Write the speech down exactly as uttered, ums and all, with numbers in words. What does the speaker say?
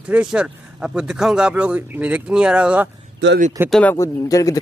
Thresher आपको दिखाऊंगा, आप लोग देख नहीं आ रहा होगा तो अभी खेतों में आपको चल के।